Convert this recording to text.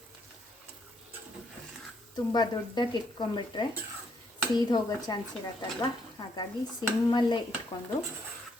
ತುಂಬ ದೊಡ್ಡಕ್ಕೆ ಇಟ್ಕೊಂಡ್ಬಿಟ್ರೆ ಸೀದ್ ಹೋಗೋ ಚಾನ್ಸ್ ಇರತ್ತಲ್ವ, ಹಾಗಾಗಿ ಸಿಮ್ಮಲ್ಲೇ ಇಟ್ಕೊಂಡು.